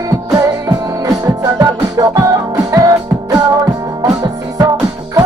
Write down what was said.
Day is the time that we go up and down on the seesaw.